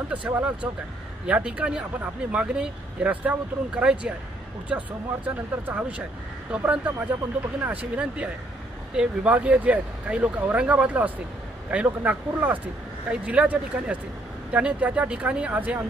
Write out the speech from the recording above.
संत सेवालाल चौक आहे, या ठिकाणी आपण आपली मागणी रस्त्यावर उतरून करायची आहे. पुढच्या सोमवारच्या नंतरचा हा विषय. तोपर्यंत माझ्या बंधू भगिनींना अशी विनंती आहे, ते विभागीय जे आहेत, काही लोक औरंगाबादला असतील, काही लोक नागपूरला असतील, काही जिल्ह्याच्या ठिकाणी असतील, त्याने त्या त्या ठिकाणी आज हे.